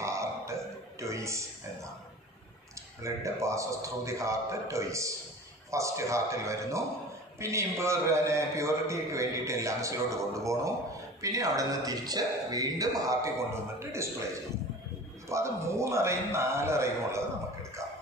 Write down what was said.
Heart twice എന്നാണ്. Blood passes through the heart twice. First ഹാർട്ടിൽ വരുന്നു, പിന്നെ പ്യൂരിറ്റിക്ക് വേണ്ടിയിട്ട് ലങ്സിലോട്ട് കൊണ്ടുപോകണു, പിന്നെ അവിടെ നിന്ന് തിരിച്ച് വീണ്ടും ഹാർട്ടിൽ കൊണ്ടുവന്നിട്ട് ഡിസ്പ്ലേ ചെയ്യും. അപ്പോൾ അത് മൂന്നറയും നാലറയും ഉള്ളത് നമുക്കെടുക്കാം.